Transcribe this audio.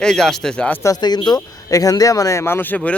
এই যে আসতেছে আস্তে আস্তে কিন্তু এখান দিয়ে মানে মানুষে ভরে।